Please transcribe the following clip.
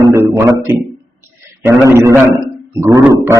என்று உணர்த்தி, ஏனென்றால் இதுதான் குரு.